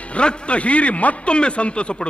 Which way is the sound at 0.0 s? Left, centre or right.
Left.